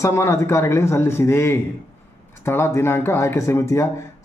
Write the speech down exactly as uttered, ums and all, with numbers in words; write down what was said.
ಅಧಿಕಾರಿಗಳಿಗೆ ಸಲ್ಲಿಸಿದೆ. ಸ್ಥಳ, ದಿನಾಂಕ, ಆಯ್ಕೆ ಸಮಿತಿಯ.